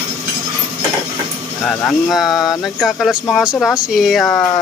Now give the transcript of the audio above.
Ang nagkakalas mga sir, si